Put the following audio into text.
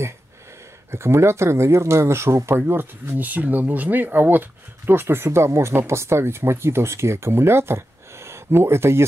Аккумуляторы, наверное, на шуруповерт не сильно нужны. А вот то, что сюда можно поставить макитовский аккумулятор, ну, это